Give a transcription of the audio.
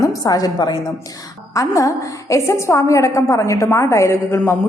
സാജൻ പറയുന്നു. അന്ന് SN സ്വാമി അടക്കം പറഞ്ഞിട്ടും ആ ഡയലോഗുകൾ മമ്മൂട്ടി